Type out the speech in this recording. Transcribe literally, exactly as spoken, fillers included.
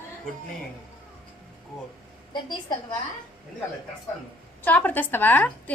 గుడ్ని దాన్ని తీసుకెళ్తావా? ఎందుకు అలా తెస్తాను. చాపర్ తెస్తావా?